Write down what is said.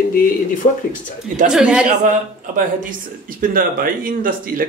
In die Vorkriegszeit. Das nicht, aber Herr Dies, ich bin da bei Ihnen, dass die